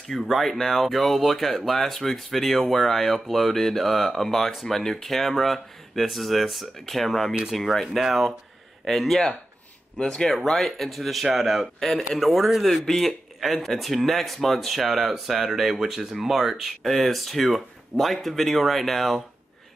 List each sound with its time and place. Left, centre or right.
0.1 s speech: centre
9.9 s speech: centre
10.3 s speech: centre
12.8 s speech: centre